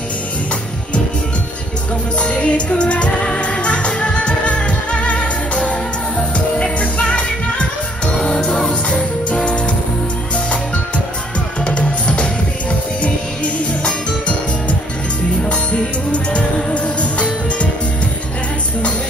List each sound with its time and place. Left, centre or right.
2.1 s music: left
11.6 s music: left